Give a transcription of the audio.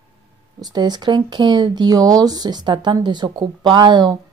¿Ustedes creen que Dios está tan desocupado?